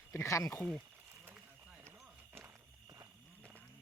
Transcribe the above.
เป็นคันคู